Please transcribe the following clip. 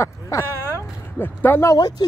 No. Now, wait till